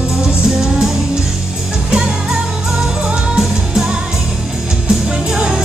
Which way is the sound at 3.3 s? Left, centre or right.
Centre.